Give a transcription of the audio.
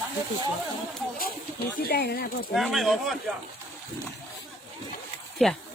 มีที่ได้นะ พ่อ ไม่ออก เจ้า